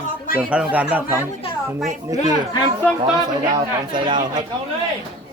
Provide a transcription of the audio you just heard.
ส่วนคณะกรรมการด้านของคนนี้นี่คือ ห้ามส่ง ของ ต่อ สายดาวของสายดาวครับ เขาเลย